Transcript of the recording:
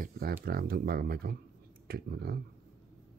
តែប្រើមិនដឹងបើកមិនផងចុចមកដល់។